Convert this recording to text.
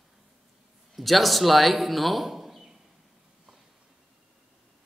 Just like, you know,